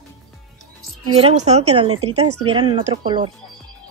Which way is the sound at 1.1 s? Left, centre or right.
Right.